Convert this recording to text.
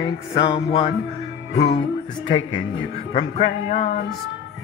Someone who has taken you from crayons.